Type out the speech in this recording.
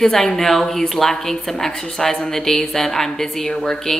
Because I know he's lacking some exercise on the days that I'm busy or working.